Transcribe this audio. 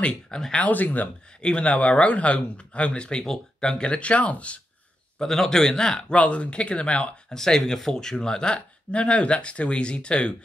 And housing them, even though our own homeless people don't get a chance. But they're not doing that. Rather than kicking them out and saving a fortune like that. No, no, that's too easy too.